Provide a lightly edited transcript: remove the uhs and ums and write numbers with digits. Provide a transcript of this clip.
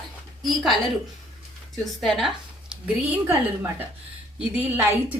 ఈ కలరు చూస్తారా, green colour అన్నమాట. ఇది లైట్.